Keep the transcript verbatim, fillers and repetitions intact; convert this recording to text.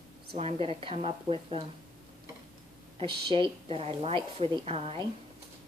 So I'm gonna come up with a, a shape that I like for the eye.